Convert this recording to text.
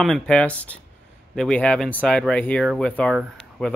Common pest that we have inside right here with our